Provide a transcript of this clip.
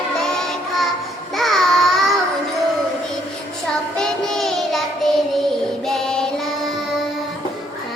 দেখা দাও যদি স্বপ্নে রাতের বেলা।